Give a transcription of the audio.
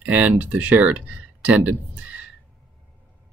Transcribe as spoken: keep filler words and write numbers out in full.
and the shared tendon.